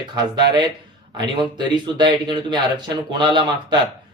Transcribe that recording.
खासदार आहेत आणि मग तरी सुद्धा या ठिकाणी तुम्ही आरक्षण कोणाला मागतात?